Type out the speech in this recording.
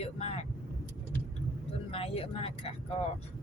ยอะมาก ต้นไม้เยอะมากค่ะ ก็